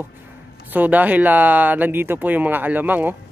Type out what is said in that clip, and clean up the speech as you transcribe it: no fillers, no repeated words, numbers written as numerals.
So dahil nandito po yung mga alamang, oh.